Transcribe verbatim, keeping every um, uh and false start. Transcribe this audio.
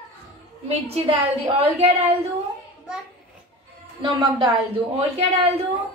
मिर्ची डाल दी। और क्या डाल दूँ? नमक डाल दूँ। और क्या डाल दूँ?